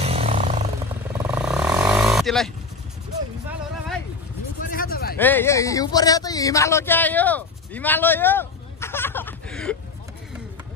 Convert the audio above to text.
त्यसलाई ए यो हिउँ पर्यो त, हिमाल हो क्या यो? हिमाल हो यो।